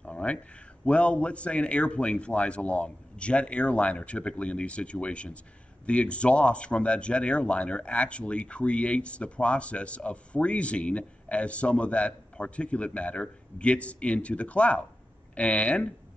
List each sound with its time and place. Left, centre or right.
0.0 s speech: left